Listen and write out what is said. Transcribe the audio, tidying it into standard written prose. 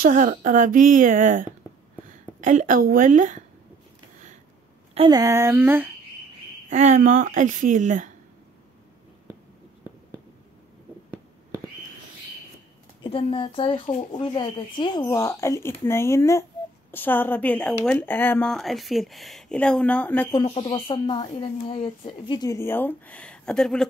شهر ربيع الأول العام عام الفيل. إذن تاريخ ولادته هو الاثنين شهر ربيع الأول عام الفيل. إلى هنا نكون قد وصلنا إلى نهاية فيديو اليوم. أضرب لكم.